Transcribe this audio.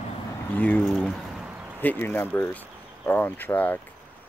You hit your numbers, are on track.